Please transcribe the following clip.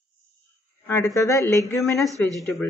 അടുത്തത് leguminous vegetables.